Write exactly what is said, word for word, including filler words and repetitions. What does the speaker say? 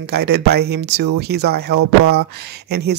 Guided by him too. He's our helper and he's